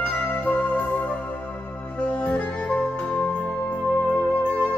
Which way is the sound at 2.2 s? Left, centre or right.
Centre.